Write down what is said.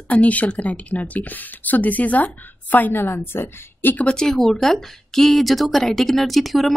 Initial kinetic energy. So this is our final answer. اک بچے ہور گل کہ جدوں kinetic energy theorem.